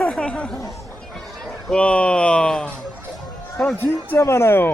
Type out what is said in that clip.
와, 사람 진짜 많아요.